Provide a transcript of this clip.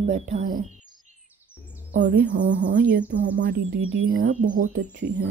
बैठा है। अरे हाँ हाँ, ये तो हमारी दीदी है, बहुत अच्छी है।